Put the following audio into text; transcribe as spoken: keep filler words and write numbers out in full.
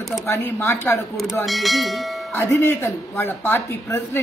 కానీ మాట్లాడకూడదు అనేది అధినేతలు, వాళ్ళ పార్టీ ప్రెసిడెంట్.